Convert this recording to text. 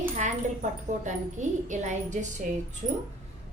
Handle పట్టుకోవటానికి ఇలా adjust చేయొచ్చు.